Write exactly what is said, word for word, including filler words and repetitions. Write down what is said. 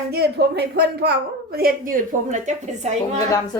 ยืดผมให้เพิ่นพ่อเฮ็ดยืดผมแล้วจะไปใส่ ผม มา กระดำ